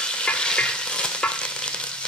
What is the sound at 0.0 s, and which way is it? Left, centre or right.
Stir, left.